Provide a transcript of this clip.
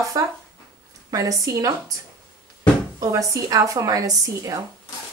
Alpha minus C naught over C alpha minus CL.